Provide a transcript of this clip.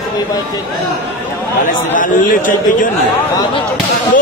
បាទ សេវាលើកចេញពីយន្ត។